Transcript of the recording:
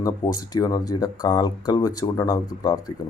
Positive എനർജിയുടെ കാൽക്കൽ വെച്ചുകൊണ്ടാണ് അവർ പ്രാർത്ഥിക്കുന്നത്.